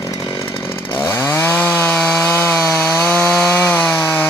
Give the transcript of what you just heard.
(no speech)